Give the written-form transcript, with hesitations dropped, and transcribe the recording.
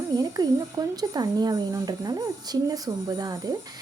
எனக்கு இன்னும் கொஞ்சம் தண்ணியாக வேணுன்றதுனால சின்ன சொம்பு தான் அது.